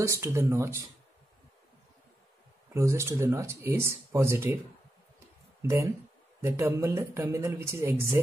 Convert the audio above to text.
Closest to the notch is positive. Then the terminal which is